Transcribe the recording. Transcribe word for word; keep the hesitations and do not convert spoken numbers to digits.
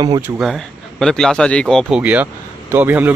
हो चुका है, मतलब क्लास आज एक ऑफ हो गया। तो अभी हम लोग।